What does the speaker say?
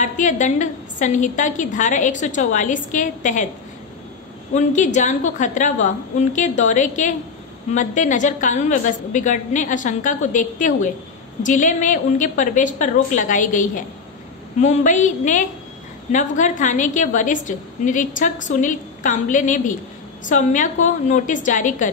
भारतीय दंड संहिता की धारा 144 के तहत उनकी जान को खतरा व उनके दौरे के मद्देनजर कानून व्यवस्था बिगड़ने आशंका को देखते हुए जिले में उनके प्रवेश पर रोक लगाई गई है। मुंबई ने नवघर थाने के वरिष्ठ निरीक्षक सुनील कांबले ने भी सौम्या को नोटिस जारी कर।